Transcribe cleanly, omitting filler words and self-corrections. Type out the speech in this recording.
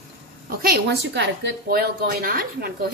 Okay, once you've got a good boil going on, I want to go